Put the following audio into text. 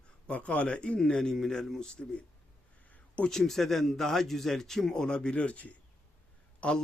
Ve kâle inneni minel muslimin. O kimseden daha güzel kim olabilir ki?